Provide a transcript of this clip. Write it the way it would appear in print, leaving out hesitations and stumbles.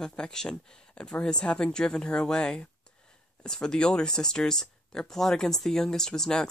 Affection and for his having driven her away. As for the older sisters, their plot against the youngest was now.